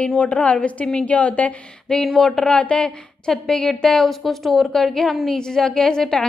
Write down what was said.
Rain water harvesting में क्या होता है, रेन वाटर आता है, छत पे गिरता है, उसको स्टोर करके हम नीचे जाके ऐसे टैंक।